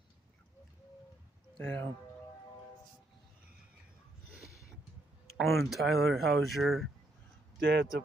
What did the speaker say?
Yeah. On Tyler Hauser, they have to